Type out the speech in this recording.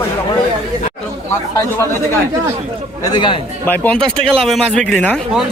ভাই 50 টাকা লাভে মাছ বিক্রি না?